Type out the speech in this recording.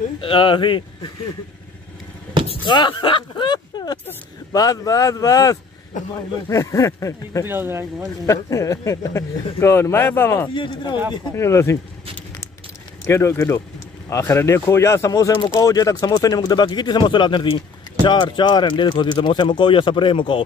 ہاں، سی۔ بس، بس، بس۔ کون؟ میں پاواں؟ اے بس۔ کھیݙو، کھیݙو۔ آخر ݙیکھو یار، سموسے مکاؤ، جے تک سموسے نہیں مکدے، باقی کتنے سموسے لاتے سی؟ چار، چار ہن، ݙیکھو سی، سموسے مکاؤ یا سپرے مکاؤ۔